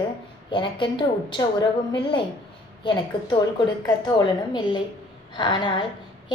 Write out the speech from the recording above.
எனக்கென்று உற்ற உறவும் இல்லை, எனக்கு தோள் கொடுக்க தோழனும் இல்லை. ஆனால்.